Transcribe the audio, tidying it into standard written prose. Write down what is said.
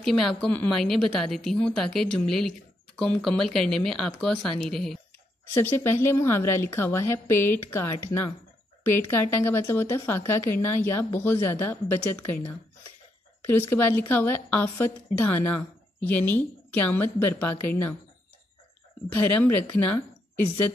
कि मैं आपको मायने बता देती हूँ ताकि जुमले को मुकम्मल करने में आपको आसानी रहे। सबसे पहले मुहावरा लिखा हुआ है पेट काटना। पेट काटना का मतलब होता है फाका करना या बहुत ज़्यादा बचत करना। फिर उसके बाद लिखा हुआ है आफत ढाना, यानी क़यामत बर्पा करना। भरम रखना, इज्जत।